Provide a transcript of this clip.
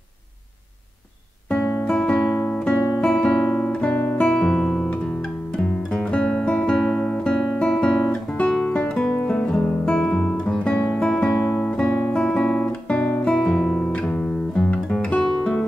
(no speech)